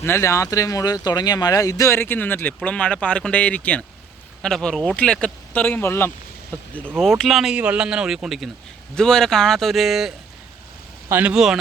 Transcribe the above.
എന്നാൽ രാത്രി മുഴുവൻ തുടങ്ങിയ മഴ ഇതുവരേക്കും നിന്നിട്ടില്ല. ഇപ്പോഴും മഴ പാറിക്കൊണ്ടേയിരിക്കുകയാണ്. കേട്ടോ. അപ്പോൾ റോട്ടിലൊക്കെ ഇത്രയും വെള്ളം, റോട്ടിലാണ് ഈ വെള്ളം ഇങ്ങനെ ഒഴുകിക്കൊണ്ടിരിക്കുന്നത്. ഇതുവരെ കാണാത്ത ഒരു അനുഭവമാണ്.